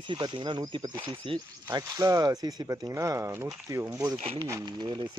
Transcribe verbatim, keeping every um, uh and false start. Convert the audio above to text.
CC பார்த்தீங்கன்னா நூற்றி பத்து சிசி. ஆக்சுவலாக சிசி பார்த்தீங்கன்னா நூற்றி ஒம்பது புள்ளி ஏழு.